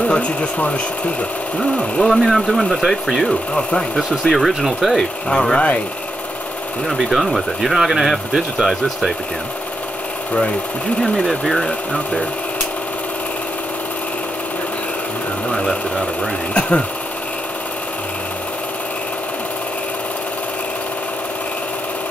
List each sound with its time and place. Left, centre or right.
0.1 s speech: left
2.0 s speech: centre
3.3 s speech: centre
3.9 s speech: centre
5.3 s speech: centre
7.0 s speech: centre
11.0 s speech: centre
16.5 s sewing machine: left